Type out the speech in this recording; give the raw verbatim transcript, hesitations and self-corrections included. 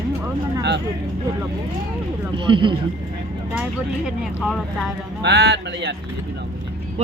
เออมันนั่งคิดเฮ็ดระบบเฮ็ดระบบ ได้บ่ได้เฮ็ดให้เขาละตายแล้วเนาะ บ้านมารยาทดีเลยพี่น้องพวกนี้